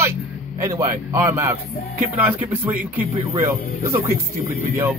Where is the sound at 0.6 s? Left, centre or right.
Centre.